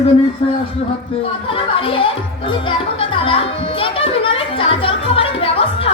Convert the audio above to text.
নিশ্চয়ই আসবে ভাবতে। কথা না বাড়িয়ে তুমি দেখো তো দাদা, কে কে মিনারের চা জল খাবারের ব্যবস্থা।